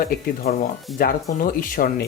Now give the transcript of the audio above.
একটি ধর্ম যার কোনো ঈশ্বর নেই।